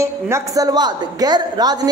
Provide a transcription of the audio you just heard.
नक्सलवाद गैर राजनीतिक।